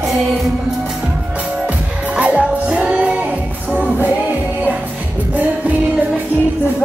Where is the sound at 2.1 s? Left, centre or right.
Centre.